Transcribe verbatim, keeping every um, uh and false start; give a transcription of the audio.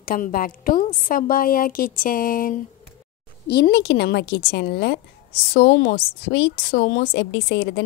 Welcome back to Sabaya Kitchen. இன்றைக்கி நம்ம கிச்சனில் சோமோஸ், ஸ்வீட் சோமோஸ் எப்படி செய்கிறதுன்னு.